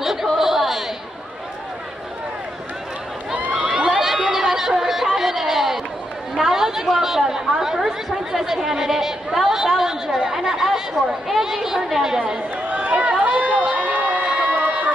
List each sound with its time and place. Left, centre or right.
0.0 s a sound: centre
3.5 s crowd: centre
4.3 s chatter: centre
5.1 s a sound: centre
6.3 s chatter: centre
11.2 s a woman's voice: centre
12.6 s run: right
13.7 s crowd: right
14.4 s music: right